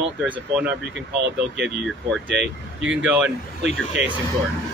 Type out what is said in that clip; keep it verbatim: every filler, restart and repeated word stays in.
There's a phone number you can call. They'll give you your court date. You can go and plead your case in court.